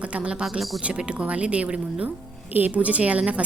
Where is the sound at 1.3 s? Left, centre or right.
Right.